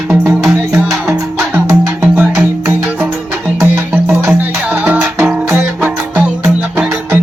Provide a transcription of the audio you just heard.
మన ఊరి బడి పిలుస్తుంది మేలుకోండయ్యా. రేపటి పౌరుల ప్రగతి.